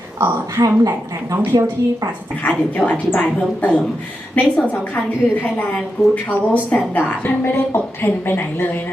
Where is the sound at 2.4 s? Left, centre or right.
Left.